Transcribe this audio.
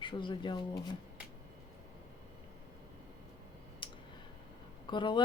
Що за діалоги? Королева.